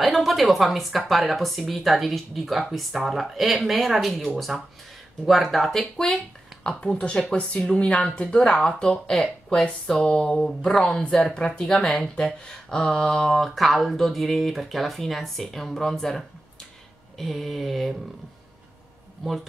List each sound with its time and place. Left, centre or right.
0.0 s speech: centre
8.5 s speech: centre
8.7 s speech: centre
11.6 s speech: centre
13.3 s speech: centre